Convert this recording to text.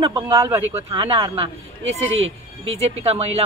बङ्गालभरिको थानाहरूमा यसरी बीजेपीका महिला।